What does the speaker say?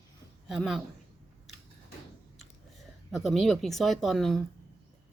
แซ่บมาก แล้วก็มีแบบพริกซอยตอนหนึ่ง